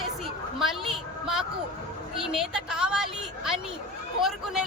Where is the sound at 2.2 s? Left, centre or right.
Centre.